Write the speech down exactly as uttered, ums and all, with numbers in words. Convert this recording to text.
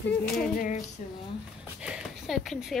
Together, so. So I can see.